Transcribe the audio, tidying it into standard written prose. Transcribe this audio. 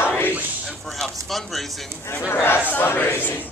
And perhaps fundraising. And perhaps fundraising.